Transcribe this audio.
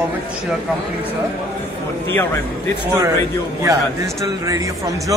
Which company, sir? For DRM, Digital Radio Montreal. Yeah, digital radio from Germany.